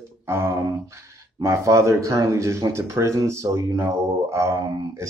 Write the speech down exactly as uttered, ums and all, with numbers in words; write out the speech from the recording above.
Um, my father currently just went to prison, so, you know, um, as